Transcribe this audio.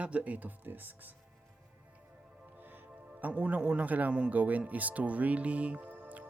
Have the Eight of Discs. Ang unang-unang kailangan mong gawin is to really